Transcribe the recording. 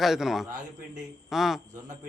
చేస్తున్నావా? రాగి పిండి, జొన్న.